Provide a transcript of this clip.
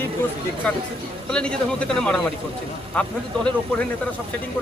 Cake কাটছে, তাহলে নিজেদের মধ্যে কেন মারামারি করছে? আপনাদের দলের ওপরের নেতারা সব সেটিং করে।